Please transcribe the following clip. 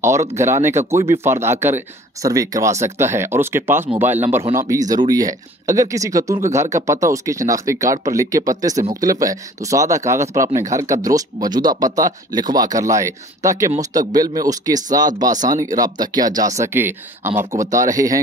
औरत घराने का कोई भी फर्द आकर सर्वे करवा सकता है और उसके पास मोबाइल नंबर होना भी ज़रूरी है। अगर किसी खातून के घर का पता उसके शनाख्ती कार्ड पर लिखे पते से मुख्तलिफ है तो सादा कागज़ पर अपने घर का दुरुस्त मौजूदा पता लिखवा कर लाए ताकि मुस्तकबिल में उसके साथ बासानी राब्ता किया जा सके। हम आपको बता रहे हैं।